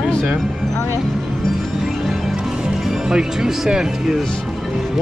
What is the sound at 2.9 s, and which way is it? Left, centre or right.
Speech, centre.